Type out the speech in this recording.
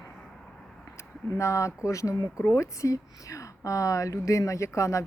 На кожному кроці людина, яка навіть